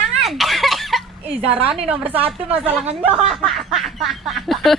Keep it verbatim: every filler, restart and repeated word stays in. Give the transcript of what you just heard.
Ih, Zarani nomor satu masalah ngenyok.